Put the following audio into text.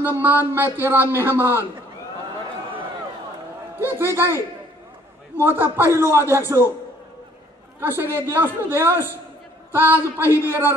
मान मैं तेरा मेहमान। त्यतिकै म त पहिलो अध्यक्ष हो, कसैले दियोस् न दियोस्, ताज पहिरिएर।